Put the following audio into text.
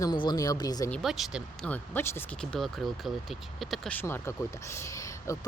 Вони обрізані, бачите? Ой, бачите, скільки білокрилки летить? Це кошмар какой-то.